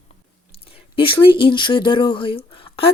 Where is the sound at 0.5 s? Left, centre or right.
Left.